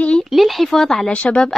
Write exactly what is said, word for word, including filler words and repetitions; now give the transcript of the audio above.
للحفاظ على شباب.